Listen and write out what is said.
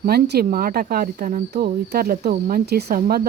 మంచి మాటకారితనంతో ఇతరులతో మంచి సంబంధాలు.